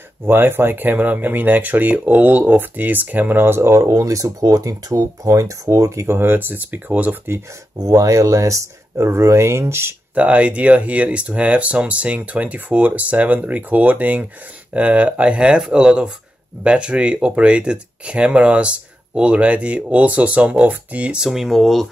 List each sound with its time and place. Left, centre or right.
0.2 s speech: right
6.1 s speech: right
7.8 s speech: right
10.1 s speech: right; by 21.8 s centre